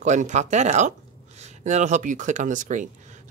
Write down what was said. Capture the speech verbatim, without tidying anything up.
Go ahead and pop that out, and that'll help you click on the screen.